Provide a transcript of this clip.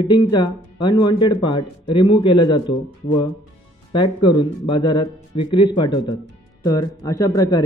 फिटिंगचा unwanted part remove केला जातो व पॅक करून बाजारात विक्रीस पाठवतात. तर अशा प्रकारे.